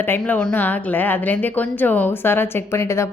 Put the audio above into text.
டைமில் ஒன்றும் ஆகலை. அதுலேருந்தே கொஞ்சம் உஷாராக செக் பண்ணிட்டு தான்.